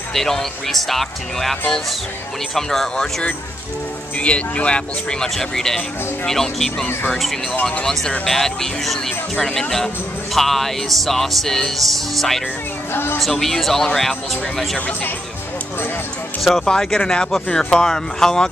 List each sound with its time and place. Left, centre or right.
0.1 s music: centre
2.5 s speech: centre
5.3 s speech: centre
7.8 s music: centre
12.9 s a woman's voice: left
13.2 s music: centre
16.3 s speech: centre